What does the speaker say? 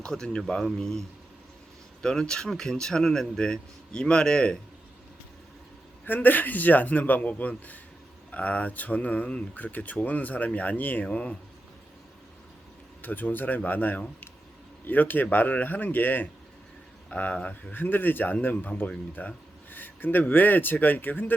않거든요, 마음이. 너는 참 괜찮은 앤데 이 말에 흔들리지 않는 방법은, 아, 저는 그렇게 좋은 사람이 아니에요. 더 좋은 사람이 많아요. 이렇게 말을 하는 게, 흔들리지 않는 방법입니다. 근데 왜 제가 이렇게